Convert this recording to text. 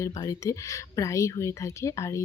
বাড়িতে প্রায়ই হয়ে থাকে। আর এই